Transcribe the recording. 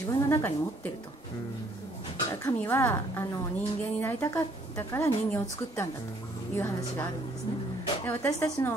自分の中に持ってると。神は人間になりたかったから人間を作ったんだという話があるんですね。で、私たちの